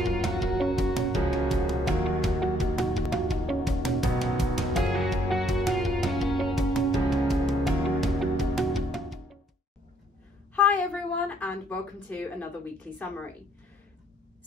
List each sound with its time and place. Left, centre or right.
0.0 s music: centre
10.5 s a sound: centre
12.9 s a woman's voice: centre